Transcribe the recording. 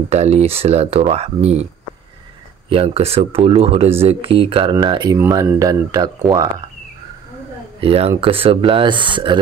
Tali silaturahmi. Yang ke-10, rezeki karena iman dan takwa. Yang ke-11,